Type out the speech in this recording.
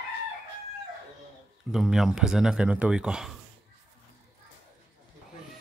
ꯑꯗꯨꯝ ꯌꯥꯝ ꯐꯖꯅ ꯀꯩꯅꯣ ꯇꯧꯋꯤꯀꯣ.